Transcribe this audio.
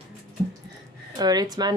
Öğretmen.